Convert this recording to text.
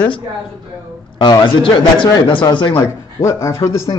Yeah, as a joke. Oh, as a joke. That's right. That's what I was saying. Like, what? I've heard this thing.